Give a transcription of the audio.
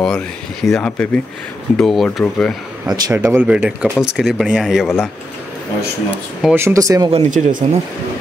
और यहाँ पे भी दो वार्डरोब है। अच्छा डबल बेड है, कपल्स के लिए बढ़िया है ये वाला। वॉशरूम तो सेम होगा नीचे जैसा ना।